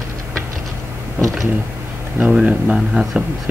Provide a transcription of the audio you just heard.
OK ឥឡូវវាបាន50។